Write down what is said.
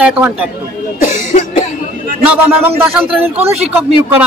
TET 1 TET 2। নবম এবং দশম শ্রেণীর কোনো শিক্ষক নিয়োগ করা।